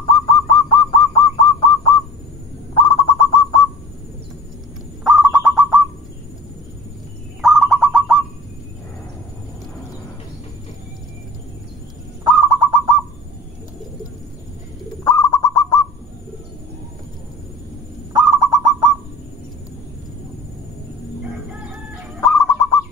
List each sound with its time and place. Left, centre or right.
0.0 s bird: centre
5.0 s bird: centre
7.4 s bird: centre
12.3 s owl: centre
15.0 s bird: centre
18.4 s bird: centre
22.2 s bird: centre